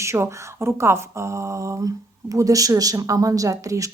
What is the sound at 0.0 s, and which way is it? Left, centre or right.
Speech, right.